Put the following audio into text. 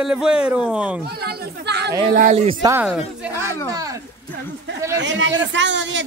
Le fueron. El alisado. El alisado 10.